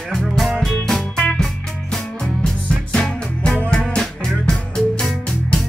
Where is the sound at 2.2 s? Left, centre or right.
Centre.